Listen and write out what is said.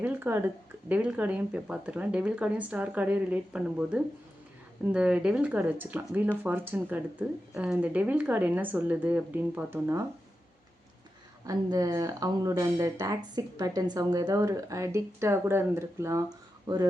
Devil கார்டையும் இப்போ பார்த்துடலாம். Devil கார்டையும் star கார்டையும் relate பண்ணும்போது இந்த டெவில் கார்டு வச்சுக்கலாம். வீல் ஆஃப் ஃபார்ச்சூனுக்கு அடுத்து இந்த டெவில் கார்டு என்ன சொல்லுது அப்படின்னு பார்த்தோன்னா, அந்த அவங்களோட அந்த டாக்ஸிக் பேட்டர்ன்ஸ், அவங்க ஏதாவது ஒரு அடிக்டாக கூட இருந்திருக்கலாம், ஒரு.